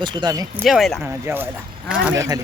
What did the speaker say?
बसलो आम्ही. जेवायला. हा, जेवायला आंब्याखाली.